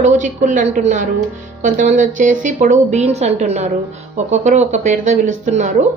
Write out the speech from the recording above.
పొడవు చిక్కుళ్ళు అంటున్నారు, కొంతమంది వచ్చేసి పొడవు బీన్స్ అంటున్నారు. ఒక్కొక్కరు ఒక పేరుతో పిలుస్తున్నారు.